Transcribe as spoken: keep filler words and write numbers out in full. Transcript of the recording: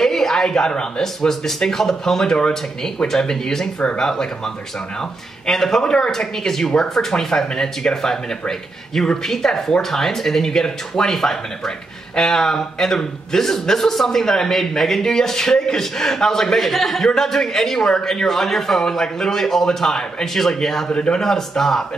I got around this was this thing called the Pomodoro Technique, which I've been using for about like a month or so now. And the Pomodoro Technique is you work for twenty-five minutes, you get a five minute break. You repeat that four times, and then you get a twenty-five minute break. Um, and the, this is this was something that I made Megan do yesterday, because I was like, Megan, you're not doing any work and you're on your phone like literally all the time. And she's like, yeah, but I don't know how to stop. And